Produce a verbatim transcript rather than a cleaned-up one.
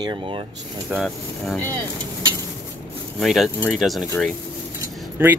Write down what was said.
Or more, something like that. Um, Yeah. Marie, does, Marie doesn't agree. Marie.